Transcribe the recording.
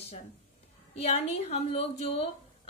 यानी हम लोग जो